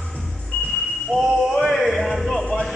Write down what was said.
Oi, hands up.